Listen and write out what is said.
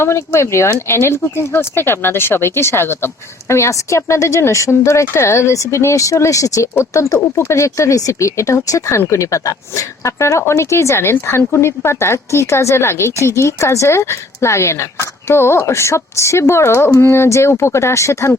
আসসালামু আলাইকুম everyone, NL cooking house থেকে আপনাদের সবাইকে স্বাগতম। আমি আজকে আপনাদের জন্য সুন্দর একটা রেসিপি নিয়ে চলে এসেছি, অত্যন্ত উপকারী একটা রেসিপি। এটা হচ্ছে থানকুনি পাতা। আপনারা অনেকেই জানেন থানকুনি পাতা কি কাজে লাগে, কি কি কাজে লাগে না। তো সবচেয়ে বড় যে উপকার আসে।